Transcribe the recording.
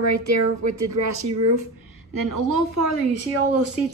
Right there with the grassy roof. And then a little farther, you see all those seats.